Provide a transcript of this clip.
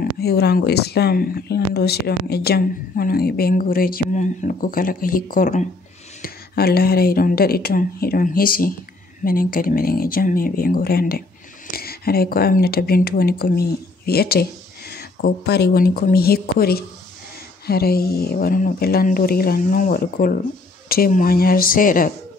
Hiwrango Islam, lando si ɗon e jam, onon e ɓeynguureeji mon, nokku kala ka hikkorɗon. Allah haray hiɗon daɗi ton, hiɗon hisi, menen kadi meɗen e jam e ɓeynguure an nden. Haray ko Aminata Bintu woni ko mi wi'etee, ko Paris woni ko mi hikkori. Haray wano no ɓe landori lan non waɗugol témoignage seeɗa.